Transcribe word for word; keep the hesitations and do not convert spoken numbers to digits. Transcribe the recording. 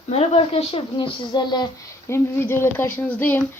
Merhaba arkadaşlar, bugün sizlerle yeni bir videoyla karşınızdayım.